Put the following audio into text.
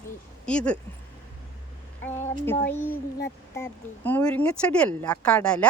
ഇത് മുരിങ്ങച്ചെടിയല്ല, കടല.